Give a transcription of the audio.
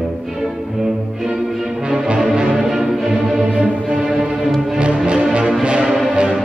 (no speech)